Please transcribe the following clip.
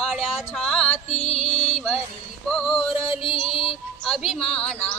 काळ्या छातीवरी कोरली अभिमाना.